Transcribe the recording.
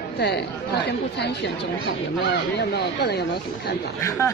对，他宣布参选总统，你有没有个人有没有什么看法？